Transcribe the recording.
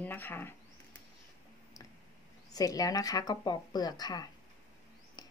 นะคะ เสร็จแล้วนะคะก็ปอกเปลือกค่ะ